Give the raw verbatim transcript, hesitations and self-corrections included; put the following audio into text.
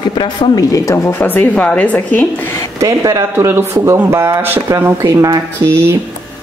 Aqui pra família. Então, vou fazer várias aqui. Temperatura do fogão baixa pra não queimar aqui.